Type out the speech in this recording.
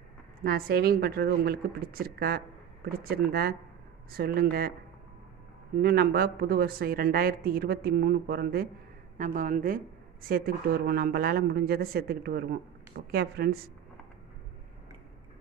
நான் சேவிங் பண்ணுறது உங்களுக்கு பிடிச்சிருக்கா? பிடிச்சிருந்தா சொல்லுங்கள். இன்னும் நம்ம புது வருஷம் 2023 பிறந்து நம்ம வந்து சேர்த்துக்கிட்டு வருவோம். நம்மளால் முடிஞ்சதை சேர்த்துக்கிட்டு வருவோம். Okay friends.